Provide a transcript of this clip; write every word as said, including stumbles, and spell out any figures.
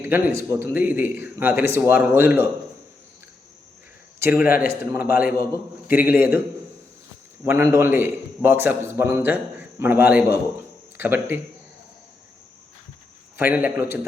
హిట్గా నిలిచిపోతుంది. ఇది నాకు తెలిసి వారం రోజుల్లో చెరుగుడాడేస్తాడు మన Balayya Babu, తిరిగిలేదు. One and only box office bonanza మన బాలయ్య బాబు. కాబట్టి ఫైనల్ లెక్కలు వచ్చిన.